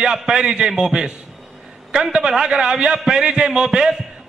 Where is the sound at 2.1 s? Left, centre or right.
Centre.